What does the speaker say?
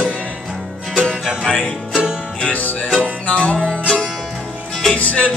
To make himself known. He said,